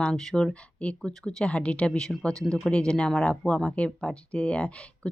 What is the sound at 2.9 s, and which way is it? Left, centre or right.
Speech, centre.